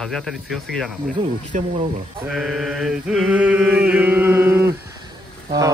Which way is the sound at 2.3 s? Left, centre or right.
Centre.